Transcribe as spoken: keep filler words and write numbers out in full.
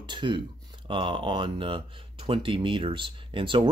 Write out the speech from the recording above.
two uh, on uh, twenty meters. And so we're